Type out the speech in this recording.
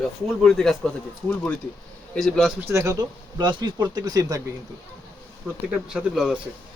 ফুল বডিতে কাজ করা থাকবে, ফুল বডিতে। এই যে ব্লাউজ পিসটা দেখাও তো, ব্লাউজ পিস প্রত্যেকটা সেম থাকবে কিন্তু, প্রত্যেকটার সাথে ব্লাউজ আছে।